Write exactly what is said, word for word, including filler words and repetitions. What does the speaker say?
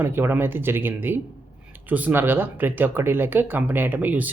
మనకి ఇవ్వడం అయితే జరిగింది. చూస్తున్నారు కదా, ప్రతి ఒక్కటి లైక్ కంపెనీ ఐటమే యూస్.